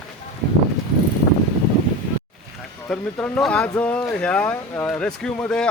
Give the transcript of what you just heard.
तर मित्रांनो, आज ह्या रेस्क्यूमध्ये.